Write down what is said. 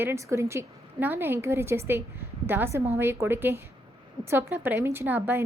Parents గురించి నాన్న enquiry చేస్తే దాసు మావయ్య కొడుకే స్వప్న ప్రేమించిన అబ్బాయి.